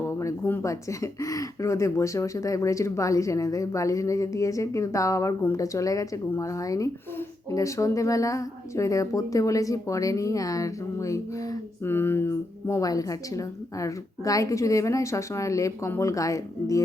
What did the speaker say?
মানে ঘুম পাচ্ছে রোদে বসে বসে, তাই বলেছি বালিশ এনে দে, বালিশ এনে যে দিয়েছে, কিন্তু তাও আবার ঘুমটা চলে গেছে, ঘুম আর হয়নি। এটা সন্ধেবেলা জয়িতাকে পড়তে বলেছি, পড়েনি, আর ওই মোবাইল ঘাঁটছিল। আর গায়ে কিছু দেবে না, সবসময় লেপ কম্বল গায়ে দিয়ে।